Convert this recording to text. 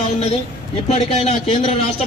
ఉన్నది. ఇప్పటికైనా కేంద్ర రాష్ట్ర.